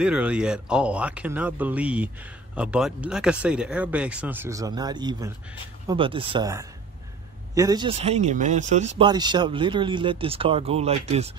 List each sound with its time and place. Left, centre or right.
0.0 s speech: centre; by 11.3 s right